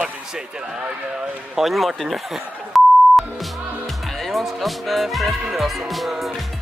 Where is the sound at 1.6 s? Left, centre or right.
Centre.